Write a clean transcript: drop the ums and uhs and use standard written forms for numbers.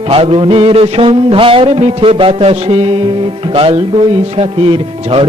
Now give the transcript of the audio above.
ফাগুনের সন্ধ্যার মিঠে বাতাসে কাল বৈশাখীর ঝড়।